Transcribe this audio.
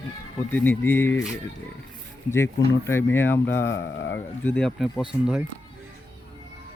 প্রতিনিধি যে কোনো টাইমে আমরা যদি আপনার পছন্দ হয়।